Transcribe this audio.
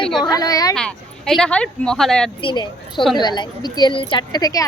মহালয়ার। হ্যাঁ, এটা হয় মহালয়ার দিনে সন্ধ্যেবেলায় বিকেল 4টে থেকে।